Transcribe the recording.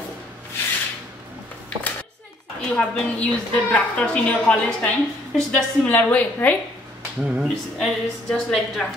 You have been used the drafters in your college time. It's the similar way, right? Mm-hmm. It's just like draft.